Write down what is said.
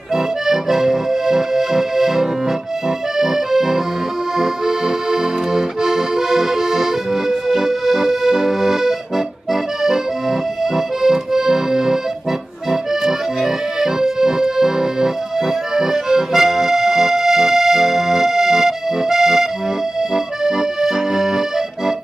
(no speech)